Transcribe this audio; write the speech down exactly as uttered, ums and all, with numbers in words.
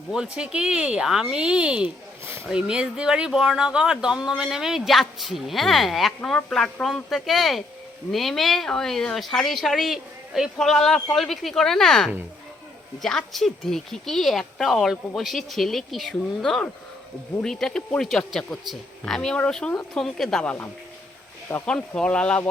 বলছি কি, আমি ওই মেজদিবাড়ি বরানগর দমদমে নেমে যাচ্ছি, হ্যাঁ, এক নম্বর প্ল্যাটফর্ম থেকে নেমে ওই সারি সারি ওই ফলওয়ালা ফল বিক্রি করে না, যাচ্ছি, দেখি কি একটা অল্প বয়সী ছেলে কি সুন্দর বুড়িটাকে পরিচর্যা করছে। আমি আমার ওর সঙ্গে থমকে দাঁড়ালাম। তখন ফলওয়ালা।